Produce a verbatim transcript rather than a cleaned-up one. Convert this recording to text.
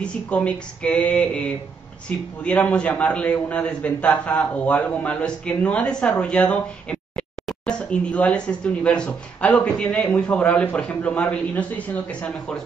D C Comics que, eh, si pudiéramos llamarle una desventaja o algo malo, es que no ha desarrollado en películas individuales este universo. Algo que tiene muy favorable, por ejemplo, Marvel, y no estoy diciendo que sean mejores.